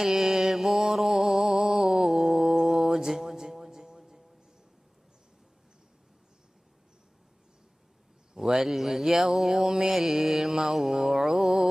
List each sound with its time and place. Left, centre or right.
0.0 s mantra: centre
3.8 s music: centre
8.4 s speech: centre
9.6 s mantra: centre